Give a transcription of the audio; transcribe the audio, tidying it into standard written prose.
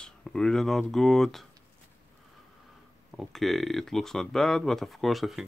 Really not good. Okay, it looks not bad, but of course I think